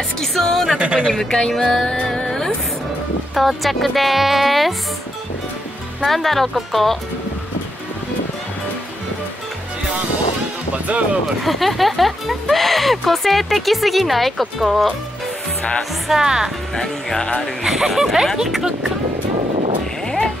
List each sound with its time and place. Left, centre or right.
0.2 s a woman's voice: centre
0.7 s speech: right
1.0 s speech: centre
1.5 s a woman's voice: centre
2.1 s speech: left
3.3 s speech: centre
6.0 s speech: centre
10.9 s speech: right
11.4 s speech: centre
16.1 s speech: centre
16.7 s a woman's voice: centre
17.6 s speech: centre
20.1 s music: centre